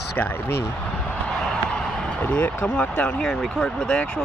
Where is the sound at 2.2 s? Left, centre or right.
Left.